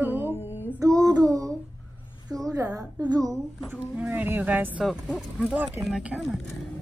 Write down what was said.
Alrighty, you guys, so ooh, I'm blocking the camera.